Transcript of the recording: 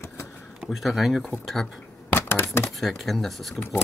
Wo ich da reingeguckt habe, war es nicht zu erkennen, dass es gebrochen.